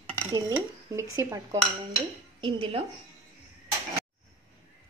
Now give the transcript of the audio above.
దీన్ని మిక్సీ పట్టుకోవాలండి. ఇందులో